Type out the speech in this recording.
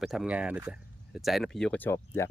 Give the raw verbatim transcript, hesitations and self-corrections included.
ไปทำงานนะจ๊ะใจนะพี่โยก็ชอบอยาก